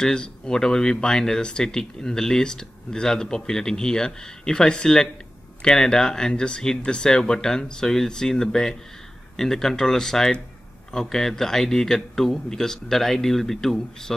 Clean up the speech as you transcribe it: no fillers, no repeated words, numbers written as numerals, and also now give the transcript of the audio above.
Is whatever we bind as a static in the list, these are the populating here. If I select Canada and just hit the save button, so you'll see in the controller side, okay, the ID get 2 because that ID will be 2. So